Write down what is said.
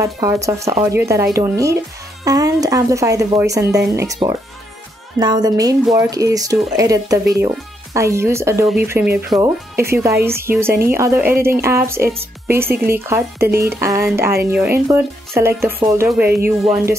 Cut parts of the audio that I don't need and amplify the voice and then export. Now the main work is to edit the video. I use Adobe Premiere Pro. If you guys use any other editing apps, it's basically cut, delete and add in your input. Select the folder where you want to